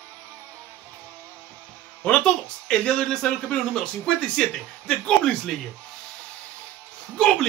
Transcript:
Hola a todos, el día de hoy les traigo el capítulo número 57 de Goblin Slayer. Goblin.